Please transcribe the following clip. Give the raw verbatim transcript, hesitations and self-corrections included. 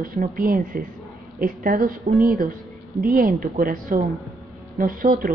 No pienses, Estados Unidos, di en tu corazón, nosotros.